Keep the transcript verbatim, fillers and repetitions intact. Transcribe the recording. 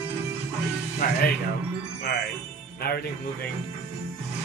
Alright, there you go. Alright, now everything's moving.